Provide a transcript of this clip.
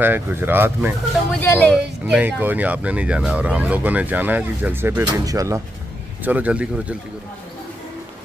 है गुजरात में। तो मुझे ले नहीं, कोई नहीं, आपने नहीं जाना और हम लोगों ने जाना है जी जलसे पे भी इंशाल्लाह। चलो जल्दी करो, जल्दी करो।